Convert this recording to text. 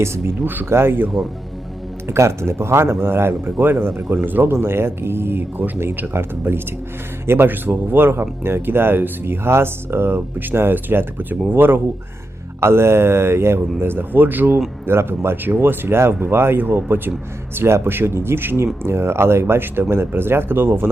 Я собі йду, шукаю його. Карта непогана, вона реально прикольна, вона прикольно зроблена, як і кожна інша карта в Ballistic. Я бачу свого ворога, кидаю свій газ, починаю стріляти по цьому ворогу, але я його не знаходжу, раптом бачу його, стріляю, вбиваю його, потім стріляю по ще одній дівчині, але, як бачите, в мене перезарядка довга, вона.